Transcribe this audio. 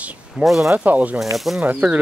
More than I thought was going to happen. I figured